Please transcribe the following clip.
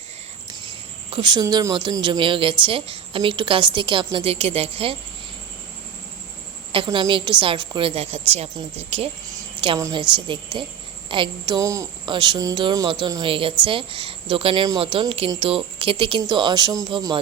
খুব সুন্দর মতন জমেও গেছে। আমি একটু কাছ থেকে আপনাদেরকে দেখাই। এখন আমি একটু সার্ভ করে দেখাচ্ছি আপনাদেরকে কেমন হয়েছে দেখতে। একদম সুন্দর মতন হয়ে গেছে, দোকানের মতন, কিন্তু খেতে কিন্তু অসম্ভব মজা।